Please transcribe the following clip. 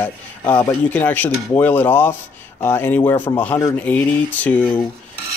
But you can actually boil it off anywhere from 180 to